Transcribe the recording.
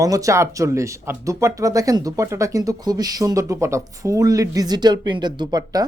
হচ্ছে 48। আর দুপাট্টাটা দেখেন, দুপাট্টাটা কিন্তু খুবই সুন্দর দুপাট্টা, ফুললি ডিজিটাল প্রিন্টের দুপাট্টা।